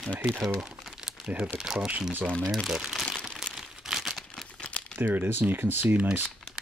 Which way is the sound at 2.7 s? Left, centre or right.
Centre.